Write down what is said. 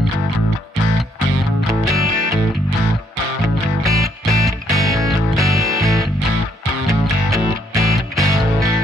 (no speech)